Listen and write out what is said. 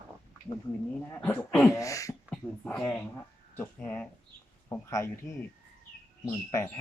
อย่างผืนนี้นะฮะจกแท้ผืนสีแดงฮะจกแท้ ผมขายอยู่ที่18,000